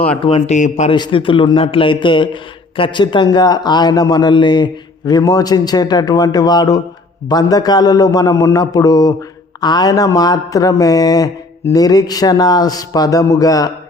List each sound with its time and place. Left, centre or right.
0.2 s a man's voice: left